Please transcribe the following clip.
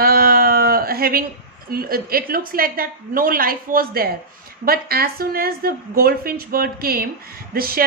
having, it looks like that no life was there. But as soon as the goldfinch bird came, the shell